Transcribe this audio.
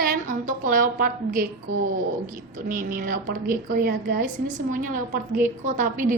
Untuk leopard gecko gitu. Nih leopard gecko ya guys. Ini semuanya leopard gecko tapi di